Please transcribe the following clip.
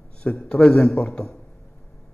C'est très important.